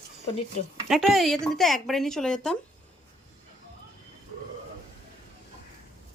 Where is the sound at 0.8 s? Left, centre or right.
Centre.